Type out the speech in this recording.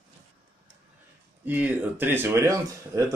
И третий вариант – это